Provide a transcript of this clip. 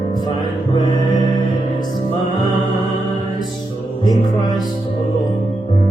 Find rest my soul in Christ alone.